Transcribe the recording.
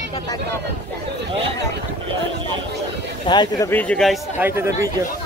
Hi to the video, guys. Hi to the video.